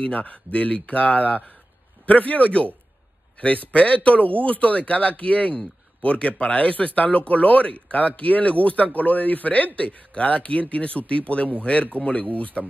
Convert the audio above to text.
Delicada. Prefiero yo. Respeto los gustos de cada quien, porque para eso están los colores. Cada quien le gustan colores diferentes. Cada quien tiene su tipo de mujer como le gustan.